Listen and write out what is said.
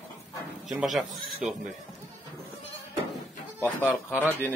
20 шақтысы түсті осындай. Бастары қара, дене.